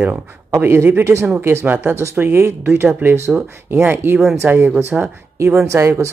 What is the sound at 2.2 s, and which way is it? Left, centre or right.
Speech, centre.